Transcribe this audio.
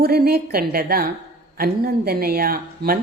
ಮೂರನೇ ಖಂಡದ 11ನೆಯ.